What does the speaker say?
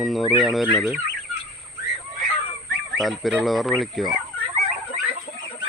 300 രൂപയാണ് വരുന്നത്. താല്പര്യമുള്ളവർ വിളിക്കുക.